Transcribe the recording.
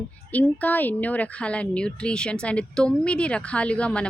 ఇంకా ఎన్నో రకాల న్యూట్రిషన్స్ అండ్ 9 రకాలుగా మనం.